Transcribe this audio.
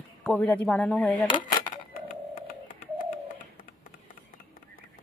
কবিরাজি বানানো হয়ে যাবে।